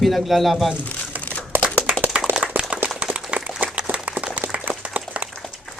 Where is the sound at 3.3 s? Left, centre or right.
Right.